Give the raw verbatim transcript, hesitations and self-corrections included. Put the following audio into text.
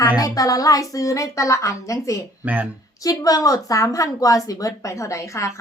ในแต่ละรายชื่อในแต่ละอันจังซี่ แม่น คิดเบิ่งโลดสามพันกว่าสิเบิดไปเท่าใดค่า